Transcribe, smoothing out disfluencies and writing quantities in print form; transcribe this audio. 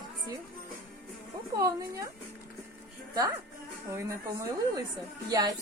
Поповнення. Так, ви не помилилися. 5.